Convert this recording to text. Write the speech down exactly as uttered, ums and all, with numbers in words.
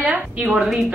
Y gordito.